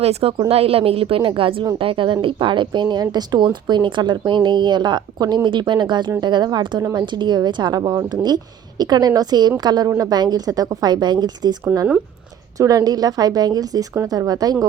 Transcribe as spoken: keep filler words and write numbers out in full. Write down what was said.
వేసుకోకుండా ఇలా మిగిలిపోయిన గాజులు ఉంటాయి కదండి, పాడైపోయినాయి అంటే స్టోన్స్ పోయినాయి, కలర్ పోయినాయి, అలా కొన్ని మిగిలిపోయిన గాజులు ఉంటాయి కదా, వాటితోనే మంచి డిఐవై చాలా బాగుంటుంది. ఇక్కడ నేను సేమ్ కలర్ ఉన్న బ్యాంగిల్స్ అయితే ఒక ఫైవ్ బ్యాంగిల్స్ తీసుకున్నాను. చూడండి, ఇలా ఫైవ్ బ్యాంగిల్స్ తీసుకున్న తర్వాత ఇంకో.